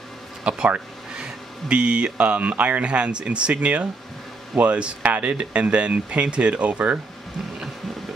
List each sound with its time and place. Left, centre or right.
0.4 s speech: right
5.0 s speech: right
5.3 s speech: right